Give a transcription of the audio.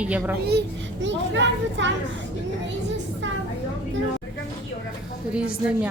Євро. Різне.